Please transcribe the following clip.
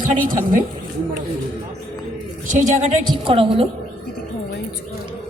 এখানেই থাকবে, সেই জায়গাটাই ঠিক করা হলো।